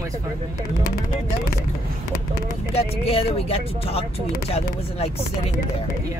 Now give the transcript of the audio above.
Was fun, right? That was good. We got together, we got to talk to each other. It wasn't like sitting there. Yeah.